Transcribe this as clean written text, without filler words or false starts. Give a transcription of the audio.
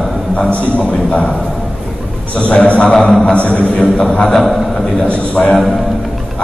Akuntansi pemerintah. Sesuai saran hasil review terhadap ketidaksesuaian.